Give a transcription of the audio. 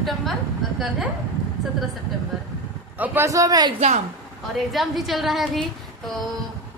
सितंबर और कल है 17 सितंबर और परसों में एग्जाम, और एग्जाम भी चल रहा है अभी। तो।